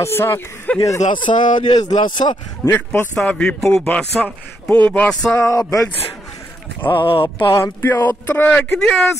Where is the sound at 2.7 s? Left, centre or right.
Left.